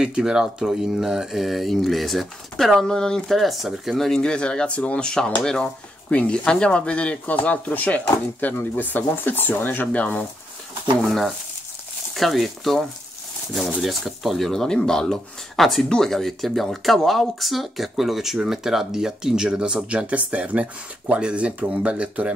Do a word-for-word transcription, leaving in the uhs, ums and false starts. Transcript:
Scritti peraltro in eh, inglese, però a noi non interessa perché noi l'inglese, ragazzi, lo conosciamo, vero? Quindi andiamo a vedere cos'altro c'è all'interno di questa confezione. Ci abbiamo un cavetto, vediamo se riesco a toglierlo dall'imballo, anzi due cavetti. Abbiamo il cavo A U X, che è quello che ci permetterà di attingere da sorgenti esterne, quali ad esempio un bel lettore.